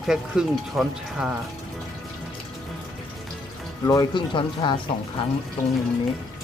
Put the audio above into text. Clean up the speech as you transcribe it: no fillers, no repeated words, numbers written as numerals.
แค่ครึ่งช้อนชา โรยครึ่งช้อนชาสองครั้งตรงมุมนี้